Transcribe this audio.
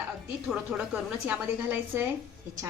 अगदी थोडं थोडं करूनच यामध्ये घालायचं आहे. हे छान.